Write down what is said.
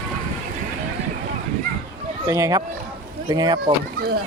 เป็นไงครับ เป็นไงครับผม